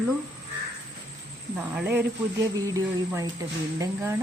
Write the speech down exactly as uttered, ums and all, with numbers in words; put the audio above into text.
നാളെ ഒരു പുതിയ വീഡിയോയുമായിട്ട് വീണ്ടും കാണാം.